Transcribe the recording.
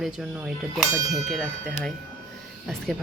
জন্য এটা দিয়ে আবার ঢেকে রাখতে হয়। আজকে।